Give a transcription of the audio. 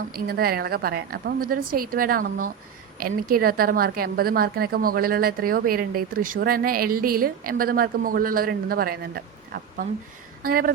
ഇങ്ങനത്തെ കാര്യങ്ങളൊക്കെ പറയാൻ. അപ്പം ഇതൊരു സ്റ്റേറ്റ് വൈഡ് ആണെന്നോ, എനിക്ക് 76 മാർക്ക് 80 മാർക്കിനൊക്കെ മുകളിലുള്ള എത്രയോ പേരുണ്ട്. ഈ തൃശ്ശൂർ തന്നെ LDയിൽ 80 മാർക്ക് മുകളിലുള്ളവരുണ്ടെന്ന് പറയുന്നുണ്ട്. അപ്പം അങ്ങനെ.